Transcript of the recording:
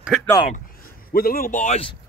Pit dog with the little boys.